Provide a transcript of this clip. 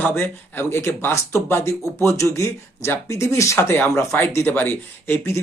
হবে এবং একে বাস্তববাদী উপযোগী, যা পৃথিবীর সাথে আমরা ফাইট দিতে পারি। এই পৃথিবী।